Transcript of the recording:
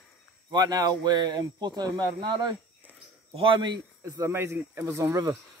Right now we're in Puerto Maldonado. Behind me is the amazing Amazon River.